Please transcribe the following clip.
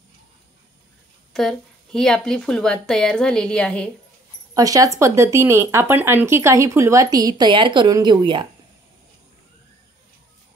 तर ही आपली फुलवात तयार झालेली आहे. अशाच पद्धतीने आपण आणखी काही फुलवाती तयार करून घेऊया.